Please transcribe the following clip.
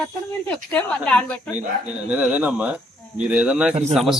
మీరు చెప్తే దాన్ని బట్టి. నేను అనేది అదేనమ్మా, మీరు ఏదన్నా ఈ సమస్య.